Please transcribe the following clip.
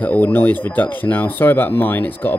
All noise reduction now. Sorry about mine, it's got a